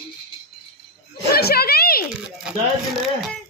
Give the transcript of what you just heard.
खुश हो गई?